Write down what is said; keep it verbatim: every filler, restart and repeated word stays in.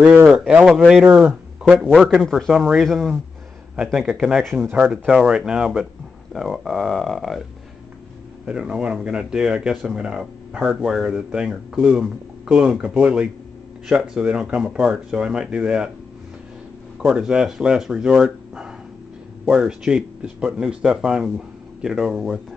Rear elevator quit working for some reason. I think a connection is hard to tell right now, but uh, I don't know what I'm gonna do. I guess I'm gonna hardwire the thing or glue them, glue them completely shut so they don't come apart. So I might do that. Court is last, last resort. Wire's cheap. Just put new stuff on, get it over with.